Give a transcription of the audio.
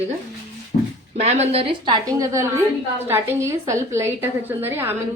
ಈಗ ma'am ಅಂದಾರಿ, starting ಅದಲ್ರಿ, ಸ್ಟಾರ್ಟಿಂಗಿಗೆ ಸ್ವಲ್ಪ light ಆಗಿ ಹಚ್ಚಂದಾರಿ, ಆಮೇಲೆ.